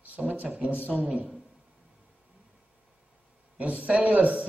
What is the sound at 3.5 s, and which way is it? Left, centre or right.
Speech, right.